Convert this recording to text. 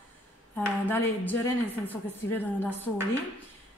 da leggere, nel senso che si vedono da soli.